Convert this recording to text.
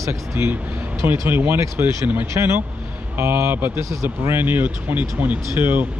The 2021 Expedition in my channel, but this is a brand new 2022.